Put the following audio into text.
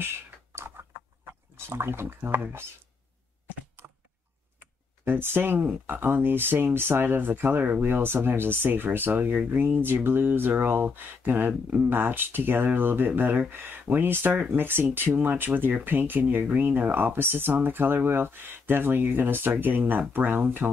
Some different colors. But staying on the same side of the color wheel sometimes is safer. So your greens, your blues are all going to match together a little bit better. When you start mixing too much with your pink and your green, they're opposites on the color wheel, definitely you're going to start getting that brown tone.